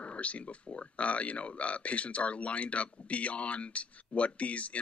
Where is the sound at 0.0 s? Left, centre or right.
Left.